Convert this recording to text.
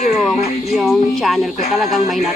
Yung channel ko talagang may.